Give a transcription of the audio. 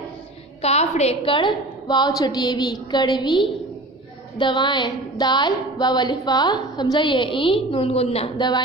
काफ रे कड़, वाव छोटी वी कड़वी दवाएं, दाल वाव अलिफ वा हमज़ा ये ई नून गुन्ना दवाएं।